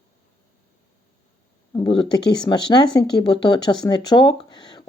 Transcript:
Будуть такий смачнесенький, бо то часничок.